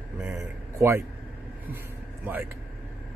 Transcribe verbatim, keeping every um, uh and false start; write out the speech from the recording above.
Man, quite like.